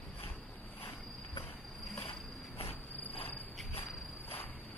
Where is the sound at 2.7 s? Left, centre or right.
Left.